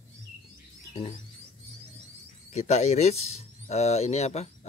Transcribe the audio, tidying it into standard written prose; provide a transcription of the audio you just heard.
Ini kita iris ini apa?